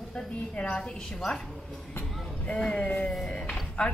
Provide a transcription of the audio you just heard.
Burada değil herhalde, işi var.